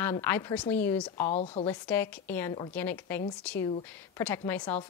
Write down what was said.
I personally use all holistic and organic things to protect myself.